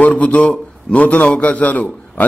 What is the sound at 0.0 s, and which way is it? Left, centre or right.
A man's voice, left.